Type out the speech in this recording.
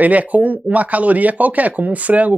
Ele é como uma caloria qualquer, como um frango,